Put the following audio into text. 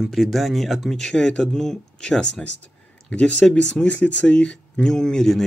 Преданий отмечает одну частность, где вся бессмыслица их неумеренной.